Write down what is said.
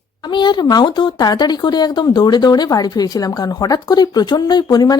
আমি আর মাও তো তাড়াতাড়ি করে একদম দৌড়ে দৌড়ে বাড়ি ফিরেছিলাম, কারণ হঠাৎ করে প্রচণ্ডই পরিমাণে।